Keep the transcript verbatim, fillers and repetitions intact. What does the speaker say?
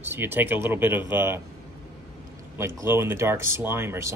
So you take a little bit of uh, like glow-in-the-dark slime or something.